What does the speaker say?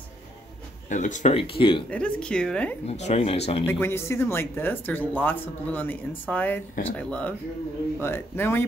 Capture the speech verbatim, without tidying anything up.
It looks very cute. It is cute, eh? It looks very nice on you. Like when you see them like this, there's lots of blue on the inside, which Yeah. I love. But then when you